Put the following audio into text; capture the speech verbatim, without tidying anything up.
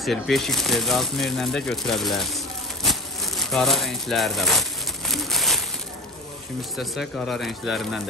L, beş X L razmerlə də götürə bilərsiniz. Qara rəngləri də var. Kim istəsə qara rənglərindən də.